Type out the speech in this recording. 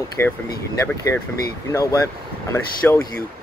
Care for me. You never cared for me. You know what? I'm going to show you.